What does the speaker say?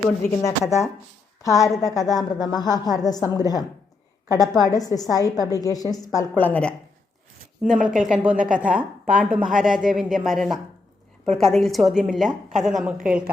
കൊണ്ടിരിക്കുന്ന കഥ ഭാരത കഥാമൃതം മഹാഭാരത സംഗ്രഹം, കടപ്പാട് ശ്രീ സായി പബ്ലിക്കേഷൻസ്, പാൽക്കുളങ്ങര. ഇന്ന് നമ്മൾ കേൾക്കാൻ പോകുന്ന കഥ പാണ്ഡു മഹാരാജാവിന്റെ മരണം. അപ്പോൾ കഥയിൽ ചോദ്യമില്ല, കഥ നമുക്ക് കേൾക്കാം.